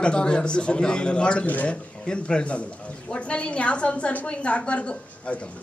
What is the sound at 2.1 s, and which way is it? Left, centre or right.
A man's voice, centre.